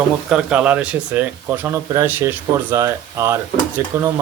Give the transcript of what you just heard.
চমৎকার কালার এসেছে, কষানো প্রায় শেষ পর্যায়ে। আর যে কোনো